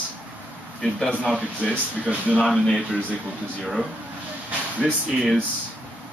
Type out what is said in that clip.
It does not exist because denominator is equal to 0. This is